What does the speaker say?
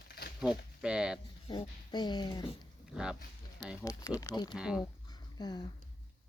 68 68 ครับ ให้หกชุดหกหาง 6ค่ะ